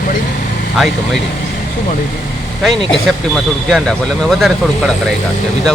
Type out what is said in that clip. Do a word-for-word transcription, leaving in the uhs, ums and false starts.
મળી? હા, એ તો મળી. શું મળી? કંઈ નહીં, કે સેફ્ટીમાં થોડુંક ધ્યાન રાખો, એટલે અમે વધારે થોડુંક કડક રાખ્યા કે વિધાઉટ.